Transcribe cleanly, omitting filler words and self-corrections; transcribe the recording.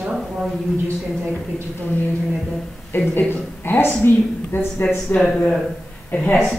Or you just can take a picture from the internet? It has to be, it has to.